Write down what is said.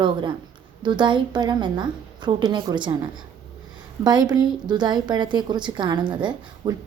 Programme ദുദായിപ്പഴം എന്ന ഫ്രൂട്ടിനെ കുറിച്ചാണ്. ബൈബിളിൽ ദുദായിപ്പഴത്തെക്കുറിച്ച് കാണുന്നത്.